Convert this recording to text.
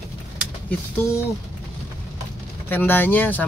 Itu tendanya.